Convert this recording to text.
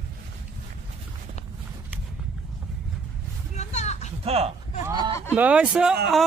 좋다. Nice.